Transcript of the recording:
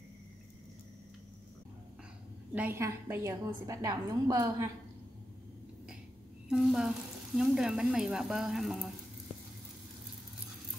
Đây ha, bây giờ Hương sẽ bắt đầu nhúng bơ ha. Nhúng bơ, nhúng đơn bánh mì vào bơ ha mọi người.